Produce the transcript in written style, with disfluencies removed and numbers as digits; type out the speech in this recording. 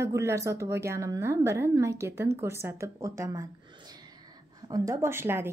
Gullar sotib olganimni birin-ketin ko'rsatib o'taman. Unda boshladik.